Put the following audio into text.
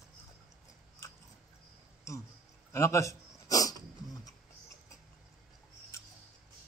Enak guys.